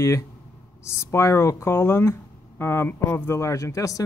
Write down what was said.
The spiral colon of the large intestine.